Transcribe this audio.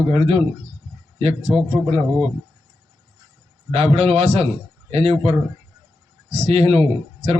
કે અર્જુન, એક ચોકઠું બનાવવું, ડાબડાનું આસન, એની ઉપર સિંહનું ચર્મ.